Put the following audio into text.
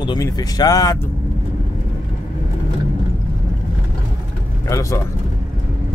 Condomínio fechado. Olha só.